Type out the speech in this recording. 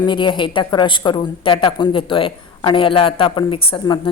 मिरी आहे त्या क्रश करून त्या टाकून घेतो आहे आणि याला आता आपण मिक्सरमधनं.